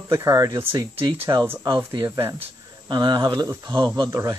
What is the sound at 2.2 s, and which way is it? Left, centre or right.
Speech, right.